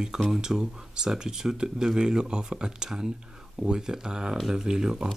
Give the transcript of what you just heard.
We're going to substitute the value of a tan with the value of